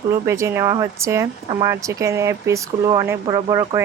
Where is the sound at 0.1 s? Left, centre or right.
Centre.